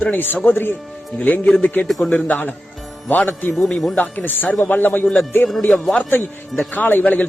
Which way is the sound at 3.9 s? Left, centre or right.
Left.